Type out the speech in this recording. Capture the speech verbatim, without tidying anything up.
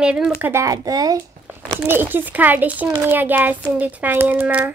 Evim bu kadardı. Şimdi ikiz kardeşim Mia gelsin lütfen yanıma.